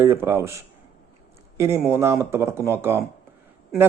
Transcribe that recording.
പ്രാവശ്യം. ഇനി മൂന്നാമത്തെ വർക്ക് നോക്കാം.